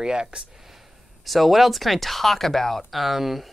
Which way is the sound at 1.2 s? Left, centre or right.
Centre.